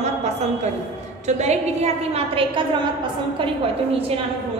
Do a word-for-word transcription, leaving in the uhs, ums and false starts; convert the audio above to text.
રમત પસંદ કરી. જો દરેક વિદ્યાર્થી માત્ર એક જ રમત પસંદ કરી હોય તો નીચેનાનો ગુણોત્તર.